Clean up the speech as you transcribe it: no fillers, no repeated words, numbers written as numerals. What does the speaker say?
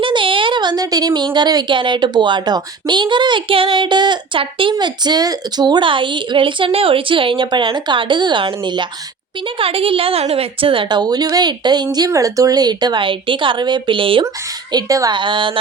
പിന്നെ നേരെ വന്നിട്ട് ഇനി മീൻകറി വെക്കാനായിട്ട് പോവാട്ടോ. മീൻകറി വെക്കാനായിട്ട് ചട്ടിയും വെച്ച് ചൂടായി വെളിച്ചെണ്ണ ഒഴിച്ച് കഴിഞ്ഞപ്പോഴാണ് കടുക് കാണുന്നില്ല. പിന്നെ കടുകില്ലാതാണ് വെച്ചത് കേട്ടോ. ഉലുവയിട്ട് ഇഞ്ചിയും വെളുത്തുള്ളി ഇട്ട് വഴറ്റി കറിവേപ്പിലയും ഇട്ട്.